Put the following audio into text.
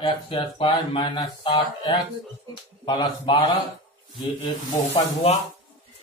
X square minus 7x plus 12, ये एक बहुपद हुआ।